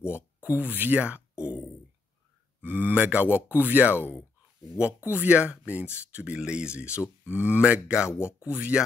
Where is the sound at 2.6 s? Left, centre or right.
Right.